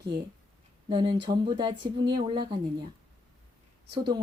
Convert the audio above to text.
너는 전부 다 지붕에 올라갔느냐?